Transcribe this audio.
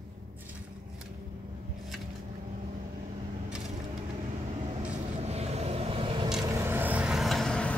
(no speech)